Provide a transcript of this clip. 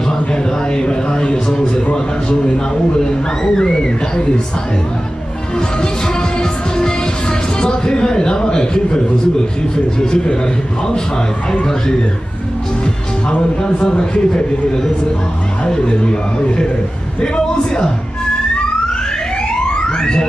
Franke 3 bei 3 geht's los, hier vor, ganz schön nach oben, geiles Teil. So, Krefeld, aber Krefeld, wo sind wir? Krefeld, wir sind ja gar nicht in Braunschweig, alter Schwede. Aber ein ganz anderer Krefeld hier wieder sitzt. Oh, Halleluja, Halleluja. Lieber Borussia!